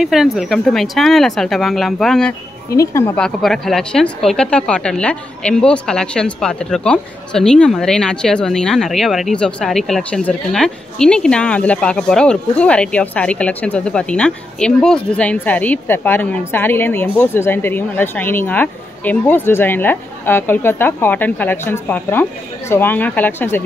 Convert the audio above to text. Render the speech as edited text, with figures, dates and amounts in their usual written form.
Hi friends, welcome to my channel. அசால்ட்டாக வாங்கலாம் வாங்க. இன்றைக்கி நம்ம பார்க்க போகிற கலெக்ஷன்ஸ் கொல்கத்தா காட்டனில் எம்போஸ் கலெக்ஷன்ஸ் பார்த்துட்ருக்கோம். ஸோ நீங்கள் மதுரை நாச்சியார்ஸ் வந்தீங்கன்னா நிறைய varieties of saree collections இருக்குங்க. இன்றைக்கி நான் அதில் பார்க்க போகிற ஒரு புது variety of saree collections வந்து பார்த்தீங்கன்னா EMBOSS design saree. பாருங்கள், சாரியில் இந்த எம்போஸ் டிசைன் தெரியும், நல்லா ஷைனிங்காக எம்போஸ் டிசைனில் கொல்கத்தா காட்டன் கலெக்ஷன்ஸ் பார்க்குறோம். ஸோ வாங்க கலெக்ஷன்ஸ்.